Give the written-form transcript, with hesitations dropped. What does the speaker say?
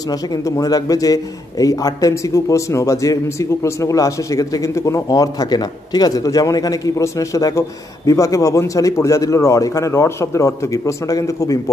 আসে, কিন্তু মনে রাখবে যে এই 8টা এমসিকিউ প্রশ্ন বা যে এমসিকিউ প্রশ্নগুলো আসে সেক্ষেত্রে কিন্তু কোনো অর থাকে না, ঠিক আছে। তো যেমন এখানে কি প্রশ্ন এসছে দেখো, বিপাকে ভবনশালী প্রজা দিল রড, এখানে রড শব্দের অর্থ কী? প্রশ্নটা কিন্তু খুব ইম্পর্টেন্ট।